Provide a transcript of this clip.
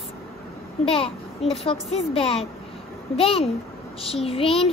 bag. Then she ran.